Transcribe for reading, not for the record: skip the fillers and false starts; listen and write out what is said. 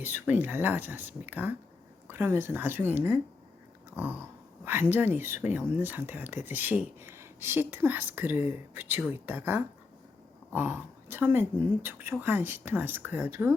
수분이 날아가지 않습니까? 그러면서 나중에는 완전히 수분이 없는 상태가 되듯이 시트 마스크를 붙이고 있다가 처음에는 촉촉한 시트 마스크여도.